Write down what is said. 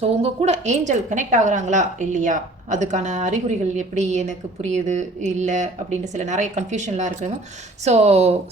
So உங்கள் கூட angel connect ஆகுறாங்களா இல்லையா, அதுக்கான அறிகுறிகள் எப்படி எனக்கு புரியுது இல்லை அப்படின்னு சில நிறைய கன்ஃபியூஷன்லாம் இருக்குது. ஸோ.